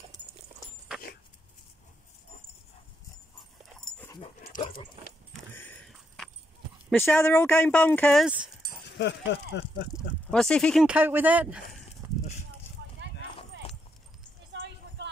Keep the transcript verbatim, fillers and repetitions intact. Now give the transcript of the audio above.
Michelle, they're all going bonkers. We'll see if you can cope with it.